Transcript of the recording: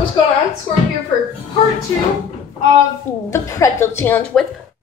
What's going on? Squirt here for part 2 of the pretzel challenge with